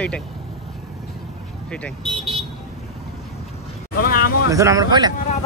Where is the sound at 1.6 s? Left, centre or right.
Centre.